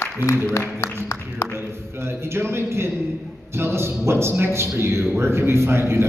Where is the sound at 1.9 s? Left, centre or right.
Right.